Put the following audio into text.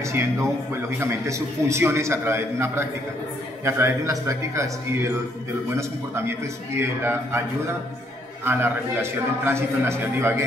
Haciendo, pues lógicamente, sus funciones a través de una práctica y a través de las prácticas y de los buenos comportamientos y de la ayuda a la regulación del tránsito en la ciudad de Ibagué.